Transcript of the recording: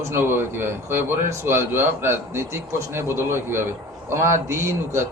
প্রশ্ন হবে কিভাবে? খয়বরের সওয়াল জবাব রাজনৈতিক প্রশ্নে বদল হয় কিভাবে? ওমা দীনুকা।